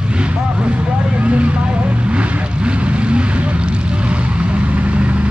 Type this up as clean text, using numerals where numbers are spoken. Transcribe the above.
Michael Scotty and Jim Mayhem.